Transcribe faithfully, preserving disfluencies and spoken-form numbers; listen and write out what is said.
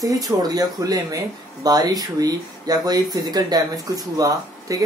ही छोड़ दिया खुले में, बारिश हुई या कोई फिजिकल डैमेज कुछ हुआ, ठीक है।